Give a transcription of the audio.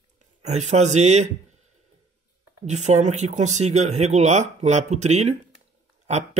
Aí fazer de forma que consiga regular lá pro trilho.